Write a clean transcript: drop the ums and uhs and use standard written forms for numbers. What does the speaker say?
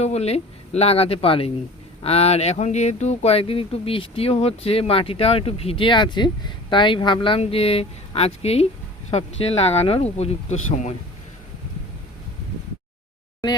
বলে লাগাতে পারিনি। আর এখন যেহেতু কয়েকদিন একটু বৃষ্টিও হচ্ছে, মাটিটাও একটু ভিজে আছে, তাই ভাবলাম যে আজকেই সবচেয়ে লাগানোর উপযুক্ত সময়।